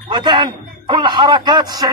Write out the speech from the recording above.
ودعم كل الحركات الشعبية.